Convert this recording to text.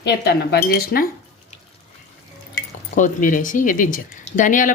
ఎత్తన్న బంద్ చేసిన కొత్తిమీర వేసి దించేది. ధనియాల.